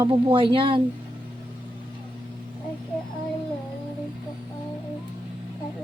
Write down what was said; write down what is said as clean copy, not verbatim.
Mabubuhay niyan? Kasi ano, hindi ko.